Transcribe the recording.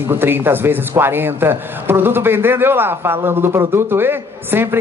30, às vezes 40. Produto vendendo, eu lá falando do produto e sempre.